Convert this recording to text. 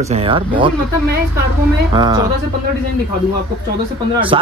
हैं यार बहुत। मतलब मैं इस कार्गो में 14 से 15 डिजाइन दिखा दूंगा आपको, 14 से 15।